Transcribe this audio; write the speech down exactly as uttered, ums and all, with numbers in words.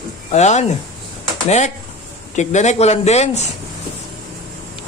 Ayan. Neck. Check the neck, walang dents.